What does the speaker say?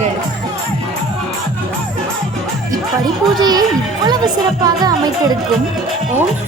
இப்படி பூஜையை இவ்வளவு சிறப்பாக அமைத்திருக்கும் ஓம்.